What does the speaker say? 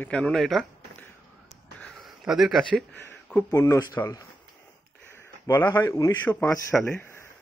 কেননা এটা তাদের কাছে খুব পুণ্যস্থল। বলা হয় 1905 সালে।